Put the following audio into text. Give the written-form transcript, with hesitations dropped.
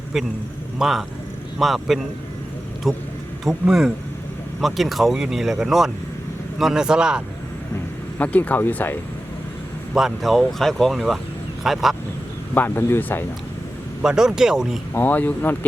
เป็นมาเป็นทุกมื้อมากินเขาวอยู่นี่แล้วก็นอน นอนในศาลานี่ มากินข้าวอยู่ไส บ้านแถวขายของนี่วะขายผักนี่ บ้านเพิ่นอยู่ไสเนาะ บ้านดอนแก้วนี่ อ๋ออยู่นอนแ